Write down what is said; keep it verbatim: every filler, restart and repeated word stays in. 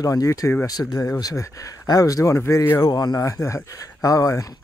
On YouTube, I said it was a, I was doing a video on uh, how I